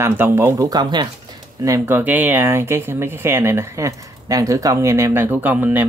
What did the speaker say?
Làm toàn bộ thủ công ha. Anh em coi cái mấy cái khe này nè ha, đang thủ công nha anh em, đang thủ công anh em.